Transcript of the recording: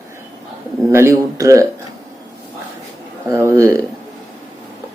நலிவுற்ற, அதாவது.